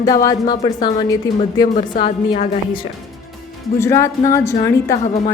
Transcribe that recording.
અમદાવાદમાં પણ સામાન્યથી મધ્યમ વરસાદની આગાહી છે. ગુજરાતના જાણીતા હવામાન.